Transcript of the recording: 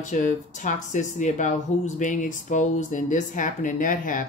Of toxicity about who's being exposed and this happened and that happened.